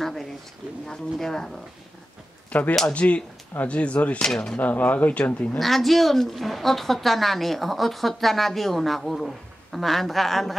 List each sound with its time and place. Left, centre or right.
0.0 s a sound: centre
1.2 s speech: centre
2.9 s speech: left
4.3 s speech: centre
4.6 s speech: left
5.6 s a woman's voice: centre